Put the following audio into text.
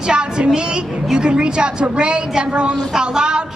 Reach out to me. You can reach out to Ray, Denver Homeless Out Loud.